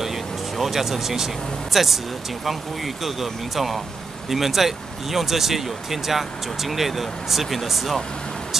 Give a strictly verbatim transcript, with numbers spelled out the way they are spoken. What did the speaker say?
酒后驾车的情形。在此，警方呼吁各个民众哦，你们在饮用这些有添加酒精类的食品的时候，